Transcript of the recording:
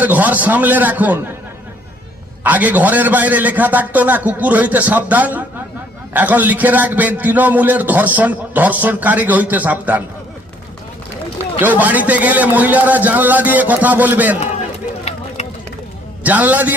ঘর সামলে রাখুন। আগে ঘরের বাইরে লেখা থাকতো না কুকুর হইতে সাবধান, এখন লিখে রাখবেন তৃণমূলের ধর্ষণকারী হইতে সাবধান। কেউ বাড়িতে গেলে মহিলারা জানলা দিয়ে কথা বলবেন, জানলা দিয়ে।